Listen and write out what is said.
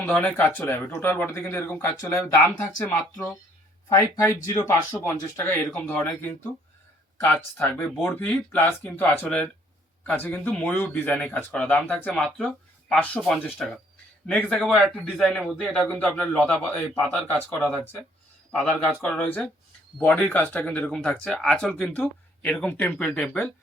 ধরনের কাজ চলে যাবে। টোটাল বডিতে কিন্তু এরকম কাজ চলে যাবে। দাম থাকছে মাত্র 550, 550 টাকা। এরকম ধরনের কিন্তু কাজ থাকবে, বরফি প্লাস কিন্তু আঁচলের কাছে কিন্তু ময়ূর ডিজাইনে কাজ করা। দাম থাকছে মাত্র 550 টাকা। নেক্সট দেখাবো একটা ডিজাইনের মধ্যে, এটা কিন্তু আপনার লতা পাতার কাজ করা থাকছে, পাতার কাজ করা রয়েছে। বডির কাজটা কিন্তু এরকম থাকছে, আঁচল কিন্তু এরকম টেম্পেল টেম্পেল।